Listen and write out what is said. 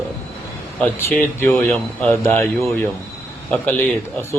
અચ્છેદ્યોયમ અદાયોયમ અકલેદ.